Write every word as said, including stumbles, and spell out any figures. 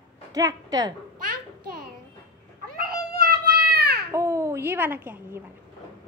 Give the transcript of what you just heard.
Tractor. ओ ये वाला क्या है? ये वाला।